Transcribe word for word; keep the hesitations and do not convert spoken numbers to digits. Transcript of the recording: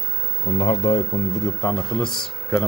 والنهارده يكون الفيديو بتاعنا خلص. كان.